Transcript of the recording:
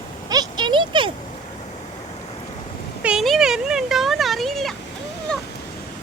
ഏയ് എണീക്ക്, പെനി വരുന്നുണ്ടോന്നറിയില്ല. അല്ലോ.